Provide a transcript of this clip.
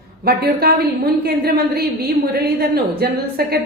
വട്ടിയൂർക്കാവിൽ മുൻ കേന്ദ്രമന്ത്രി വി മുരളീധരനോ ജനറൽ സെക്രട്ടറി.